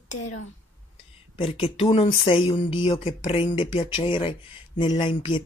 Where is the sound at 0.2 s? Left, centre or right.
Left.